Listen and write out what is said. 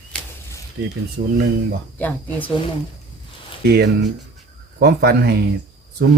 ตีเป็น01บ่ จ้ะตี01 เปลี่ยนความฝันให้ซุ้ม